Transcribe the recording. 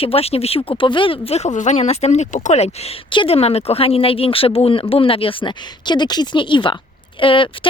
Właśnie wysiłku wychowywania następnych pokoleń. Kiedy mamy, kochani, największy boom na wiosnę? Kiedy kwitnie iwa?